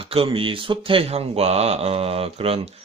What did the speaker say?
가끔 이 숯의 향과 그런